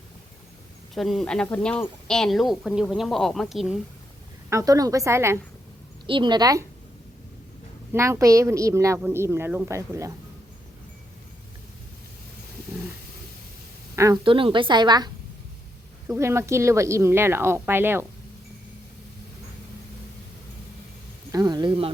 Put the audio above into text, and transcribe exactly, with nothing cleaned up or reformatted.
จนอันนั้นเพิ่นยังแอนลูกเพิ่นอยู่เพิ่นยังบ่ออกมากิน เอาตัวหนึ่งไปใส่แหละ อิ่มเลยได้ นางเปเพิ่นอิ่มแล้วเพิ่นอิ่มแล้วลงไปเพิ่นแล้ว เอาตัวหนึ่งไปใส่วะ คือเพิ่นมากินหรือว่าอิ่มแล้วล่ะออกไปแล้ว เออลืมเอา